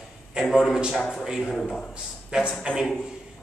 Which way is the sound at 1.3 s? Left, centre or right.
Centre.